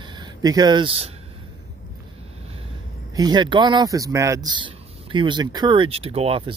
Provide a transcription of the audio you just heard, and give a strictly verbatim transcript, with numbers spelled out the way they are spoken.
Because he had gone off his meds. He was encouraged to go off his